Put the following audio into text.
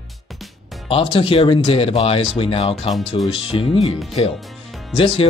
After hearing the advice, we now come to Xunyu Hill. This hill